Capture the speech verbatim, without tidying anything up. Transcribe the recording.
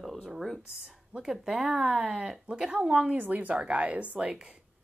Those roots. Look at that. Look at how long these leaves are, guys. Like,